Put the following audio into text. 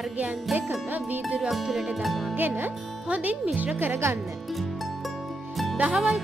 වර්ගයන් දෙකම වීදුරුවක් තුළට දමාගෙන හොඳින් මිශ්‍ර කරගන්න. දහවල්.